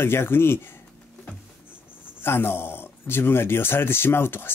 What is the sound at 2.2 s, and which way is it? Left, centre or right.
Speech, left.